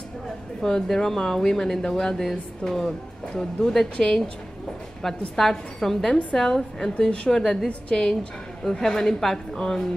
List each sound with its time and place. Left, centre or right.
0.6 s speech: centre